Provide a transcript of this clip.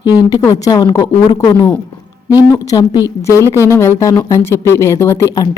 ఈ ఇంటికి వచ్చావనుకో ఊరుకోను, నిన్ను చంపి జైలుకైనా వెళ్తాను అని చెప్పి వేదవతి అంటూ.